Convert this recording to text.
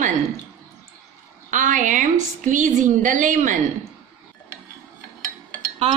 I am squeezing the lemon.